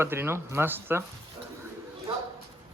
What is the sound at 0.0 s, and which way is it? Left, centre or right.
Speech, centre.